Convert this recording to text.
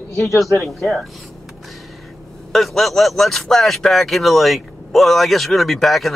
He just didn't care. Let's flash back into, like, well, I guess we're going to be back in